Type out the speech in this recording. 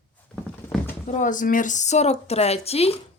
Розмір 43.